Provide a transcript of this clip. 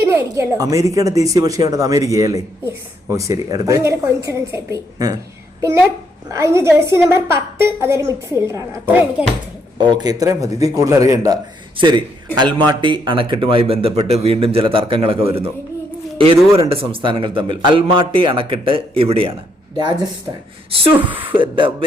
ആയിരിക്കുമല്ലോ. അമേരിക്കയുടെ ദേശീയ പക്ഷിയാണത് അമേരിക്കയല്ലേ? യെസ്. ഓ ശരി, അടുത്ത. ഭയങ്കര കോയിൻസിഡൻസ് ആയിപ്പോയി. പിന്നെ അതിന് ജേഴ്സി നമ്പർ 10, അതൊരു മിഡ്ഫീൽഡറാണ്. അത്ര എനിക്കറിയത്തുള്ളൂ. ഓക്കെ, ഇത്രയും മതി, ഇതിൽ കൂടുതൽ അറിയണ്ട. ശരി, അൽമാട്ടി അണക്കെട്ടുമായി ബന്ധപ്പെട്ട് വീണ്ടും ചില തർക്കങ്ങളൊക്കെ വരുന്നു. ഏതോ രണ്ട് സംസ്ഥാനങ്ങൾ തമ്മിൽ. അൽമാട്ടി അണക്കെട്ട് എവിടെയാണ്? രാജസ്ഥാൻ. ശ്ശോ, എന്റെ അമ്മേ.